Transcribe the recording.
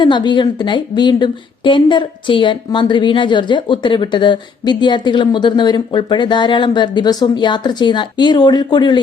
നവീകരണത്തിനായി വീണ്ടും ടെൻഡർ ചെയ്യാൻ മന്ത്രി വീണ ജോർജ് ഉത്തരവിട്ടത്. വിദ്യാർത്ഥികളും മുതിർന്നവരും ഉൾപ്പെടെ ധാരാളം പേർ ദിവസവും യാത്ര ചെയ്യുന്ന ഈ റോഡിൽ കൂടിയുള്ള